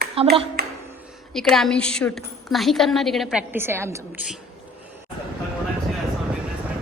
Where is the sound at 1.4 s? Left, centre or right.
Centre.